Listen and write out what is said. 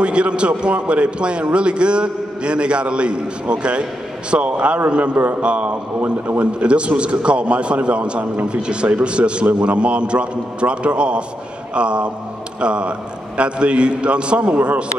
We get them to a point where they're playing really good, then they gotta leave, okay? So I remember when this was called My Funny Valentine, we're gonna feature Sabre Sisler, when her mom dropped her off at the ensemble rehearsal.